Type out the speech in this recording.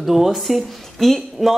Doce e nós